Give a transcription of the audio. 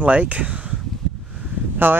Lake.